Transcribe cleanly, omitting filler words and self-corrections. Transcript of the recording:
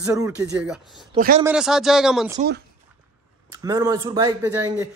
ज़रूर कीजिएगा। तो खैर मेरे साथ जाएगा मंसूर, मैं और मंसूर बाइक पे जाएंगे।